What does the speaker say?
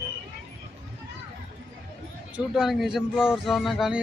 చూడటానికి నిజం ఫ్లవర్స్ ఉన్నా కానీ.